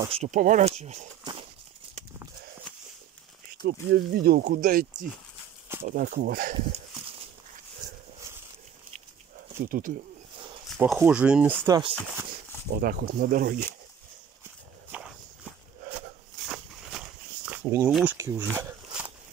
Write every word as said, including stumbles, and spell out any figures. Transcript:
Так что поворачивать. Чтоб я видел, куда идти. Вот так вот. Тут, тут похожие места все. Вот так вот на дороге. Гнилушки уже.